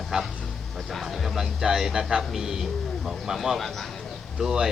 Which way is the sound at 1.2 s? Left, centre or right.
Centre.